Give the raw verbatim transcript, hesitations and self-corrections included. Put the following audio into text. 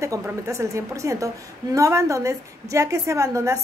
Te comprometas al cien por ciento, no abandones, ya que si abandonas